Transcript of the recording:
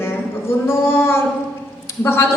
Воно багато.